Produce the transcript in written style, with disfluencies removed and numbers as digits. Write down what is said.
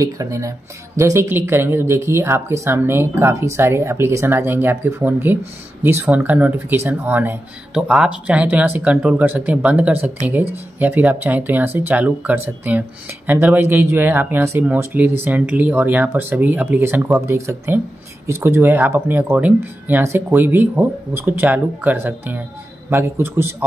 Click कर देना है। जैसे ही क्लिक करेंगे तो देखिए आपके सामने काफ़ी सारे एप्लीकेशन आ जाएंगे आपके फ़ोन के, जिस फ़ोन का नोटिफिकेशन ऑन है। तो आप चाहें तो यहाँ से कंट्रोल कर सकते हैं, बंद कर सकते हैं गाइज, या फिर आप चाहें तो यहाँ से चालू कर सकते हैं। अदरवाइज गाइज जो है आप यहाँ से मोस्टली, रिसेंटली और यहाँ पर सभी एप्लीकेशन को आप देख सकते हैं। इसको जो है आप अपने अकॉर्डिंग यहाँ से कोई भी हो उसको चालू कर सकते हैं। बाकी कुछ कुछ।